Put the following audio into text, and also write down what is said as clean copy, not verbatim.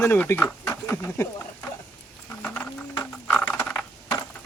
തന്നെ വെട്ടിക്കും.